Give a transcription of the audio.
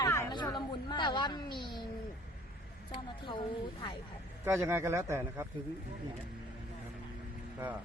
มันชุลมุนมาก แต่ว่ามี เจ้าหน้าที่ เขาถ่ายแผ่น ก็ยังไงก็แล้วแต่นะครับ ถึงนี่นะครับก็